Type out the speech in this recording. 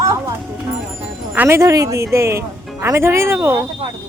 আমি ধরিয়ে দিই, দে, আমি ধরিয়ে দেবো।